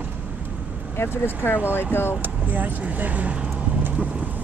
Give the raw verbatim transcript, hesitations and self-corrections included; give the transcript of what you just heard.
After this car while I go. Yeah, I see. Thank you.